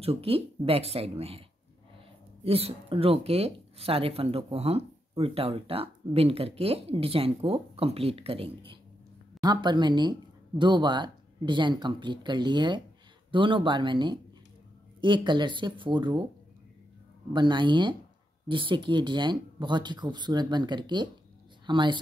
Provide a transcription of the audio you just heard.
जो कि back side में है। इस रो के सारे फंदों को हम उल्टा उल्टा बिन करके डिजाइन को कंप्लीट करेंगे। यहाँ पर मैंने दो बार डिजाइन कंप्लीट कर ली है। दोनों बार मैंने एक कलर से 4 रो बनाई है, जिससे कि ये डिज़ाइन बहुत ही खूबसूरत बन करके हमारे।